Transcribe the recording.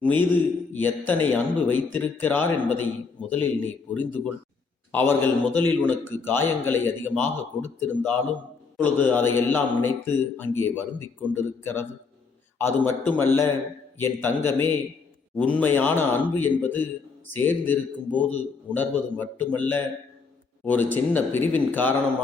மீது எத்தனை அன்பு வைத்திருக்கிறார் என்பதை முதலில் நீ புரிந்து கொள். அவர்கள் முதலில் உனக்கு காயங்களை அதிகமாக கொடுத்திருந்தாலும் இப்பொழுது அதையெல்லாம் நினைத்து அங்கே வருந்திக் கொண்டிருக்கிறது. அது மட்டுமல்ல என் தங்கமே, உண்மையான அன்பு என்பது சேர்ந்திருக்கும் போது உணர்வது மட்டுமல்ல, ஒரு சின்ன பிரிவின் காரணமாக.